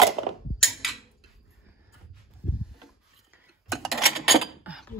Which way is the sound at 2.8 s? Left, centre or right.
Centre.